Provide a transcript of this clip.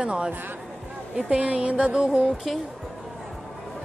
E tem ainda do Hulk.